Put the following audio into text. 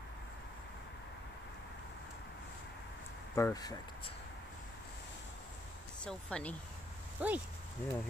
Perfect. So funny. Uy. Yeah.